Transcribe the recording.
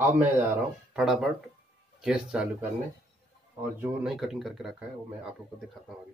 अब मैं जा रहा हूँ फटाफट गैस चालू करने, और जो नहीं कटिंग करके रखा है वो मैं आप लोग को दिखाता हूँ अभी।